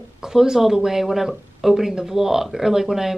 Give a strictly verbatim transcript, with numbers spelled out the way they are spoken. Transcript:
Close all the way when I'm opening the vlog or like when I'm